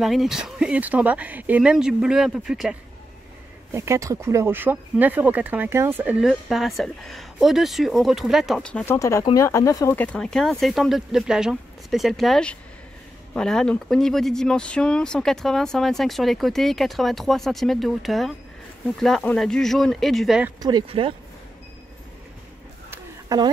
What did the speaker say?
Marine est tout en bas. Et même du bleu un peu plus clair. Il y a 4 couleurs au choix. 9,95 € le parasol. Au-dessus, on retrouve la tente. La tente, elle a combien? À 9,95 €. C'est les tentes de plage, hein. Spéciale plage. Voilà, donc au niveau des dimensions, 180, 125 sur les côtés, 83 cm de hauteur. Donc là, on a du jaune et du vert pour les couleurs. Alors là,